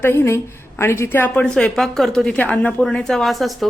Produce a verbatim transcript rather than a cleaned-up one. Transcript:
नाही. आणि जिथे आपण स्वयंपाक करतो तिथे अन्नपूर्णेचा वास असतो.